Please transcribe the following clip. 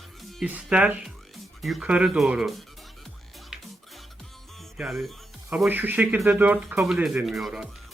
ister yukarı doğru. Yani ama şu şekilde 4 kabul edilmiyor oran.